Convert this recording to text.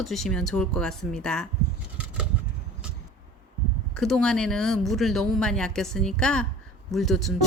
주시면 좋을 것 같습니다. 그동안에는 물을 너무 많이 아꼈으니까 물도 좀.